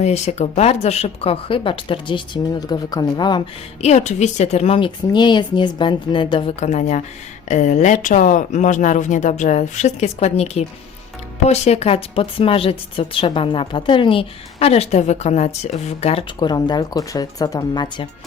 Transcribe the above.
Się go bardzo szybko, chyba 40 minut go wykonywałam i oczywiście Thermomix nie jest niezbędny do wykonania leczo. Można równie dobrze wszystkie składniki posiekać, podsmażyć co trzeba na patelni, a resztę wykonać w garczku, rondelku czy co tam macie.